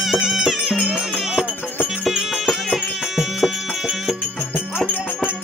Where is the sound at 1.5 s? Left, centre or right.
Left.